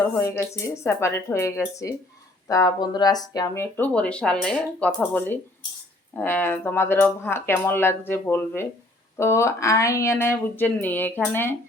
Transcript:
হয়ে গেছি, সেপারেট হয়ে গেছি। তা বন্ধুরা, আজকে আমি একটু বরিশালে কথা বলি, তোমাদেরও কেমন লাগছে বলবে। তো আই এনে বুঝছেন নি, এখানে।